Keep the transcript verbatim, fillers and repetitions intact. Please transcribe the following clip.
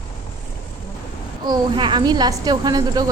ও হ্যাঁ, আমি লাস্টে ওখানে দুটো।